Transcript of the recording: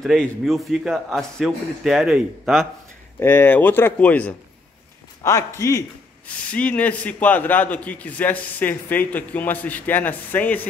3 mil, fica a seu critério aí, tá? Outra coisa, aqui, se nesse quadrado aqui quisesse ser feito aqui uma cisterna sem esse